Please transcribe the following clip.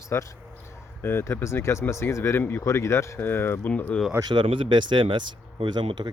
Tepesini kesmezseniz verim yukarı gider. Bunun aşılarımızı besleyemez. O yüzden mutlaka.